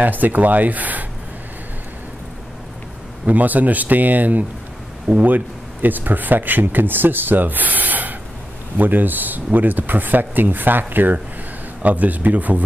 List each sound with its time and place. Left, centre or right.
0.0 s speech: right
3.3 s speech: right